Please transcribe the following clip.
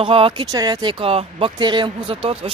Ha kicserélték a baktériumhúzatot, vagy